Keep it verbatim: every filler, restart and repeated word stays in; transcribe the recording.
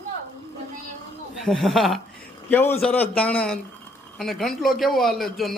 કેવું સરસ ધાણા અને ઘંટલો કેવો હાલે જો.